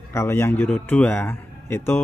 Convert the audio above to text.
Kalau yang Euro 2 itu